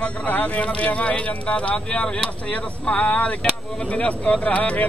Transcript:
కృతః తేన దేవాయ జంతాదాద్యార్యస్తస్మాదిక్యాభూమతిస్తోత్రః.